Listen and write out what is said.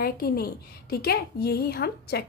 कि नहीं, ठीक है, यही हम चेक।